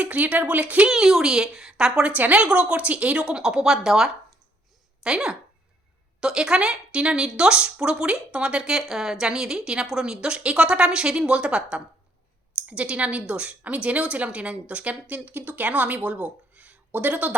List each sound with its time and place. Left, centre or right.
0.0 s a woman's voice: right
0.9 s a woman's voice: centre
2.1 s a woman's voice: right